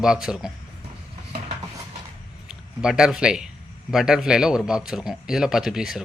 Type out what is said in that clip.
Box இருக்கும். பட்டர்ஃப்ளைல ஒரு box இருக்கும். இதில் 10 பீஸ் இருக்கும்.